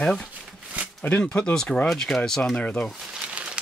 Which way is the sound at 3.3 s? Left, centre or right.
Centre.